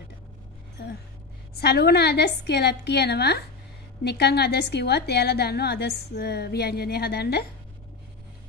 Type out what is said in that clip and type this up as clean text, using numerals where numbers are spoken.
සලූන අදස් කියලත් කියනවා. නිකන් අදස් කිව්වත් එයාලා දන්නවා අදස් ව්‍යංජනය හදන්න.